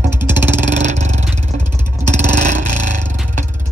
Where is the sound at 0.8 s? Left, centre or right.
Centre.